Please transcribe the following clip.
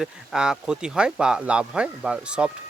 ক্ষতি হয় বা লাভ হয় বা সফট।